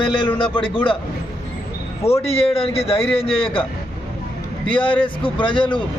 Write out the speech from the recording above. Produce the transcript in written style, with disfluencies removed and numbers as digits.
ఎమ్మెల్యేలు ఉన్నప్పటికీ కూడా పోటీ చేయడానికి ధైర్యం చేయక టీఆర్ఎస్కు ప్రజలు